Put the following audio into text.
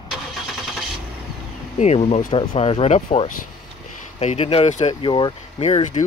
And your remote start fires right up for us. Now you did notice that your mirrors do